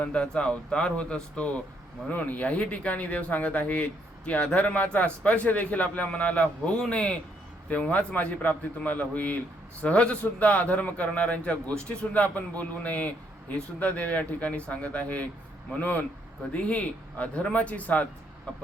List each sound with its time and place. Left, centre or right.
0.0 s a man's voice: centre